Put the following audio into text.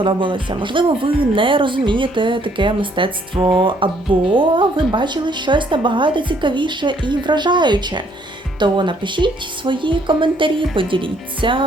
Сподобалося. Можливо, ви не розумієте таке мистецтво, або ви бачили щось набагато цікавіше і вражаюче. То напишіть свої коментарі, поділіться.